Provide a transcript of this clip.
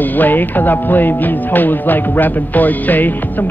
Way, 'cause I play these hoes like rapping forte. Some